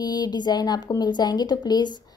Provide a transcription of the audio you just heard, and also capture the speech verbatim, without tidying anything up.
Design आपको मिल जाएंगी। तो प्लीज़।